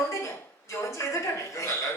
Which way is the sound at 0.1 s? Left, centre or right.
Left.